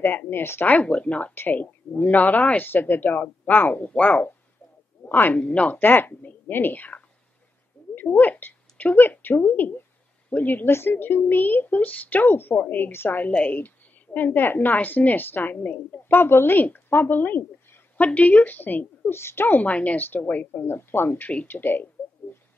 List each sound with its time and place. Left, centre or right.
0.0 s speech: left
0.7 s speech: left
1.3 s a woman's voice: left
5.4 s speech: left
5.7 s a woman's voice: left
8.1 s a woman's voice: left
10.7 s a woman's voice: left
19.1 s speech: left
19.6 s a woman's voice: left
20.6 s a woman's voice: left